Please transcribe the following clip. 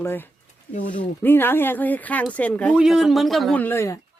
เลย ดูดู นี่นะแฮงเขาให้ข้างเส้นกัน ดูยืนเหมือนกับหุ่นเลยน่ะ